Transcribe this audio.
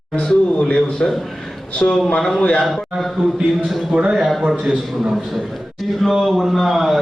లేవు sir. So మనము ఏర్పాటు టీమ్స్ కూడా ఏర్పాటు చేసుకున్నాం సార్. లో ఉన్న.